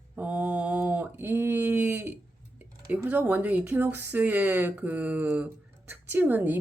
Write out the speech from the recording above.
이 호접 원종 이퀴녹스의 그 특징은 이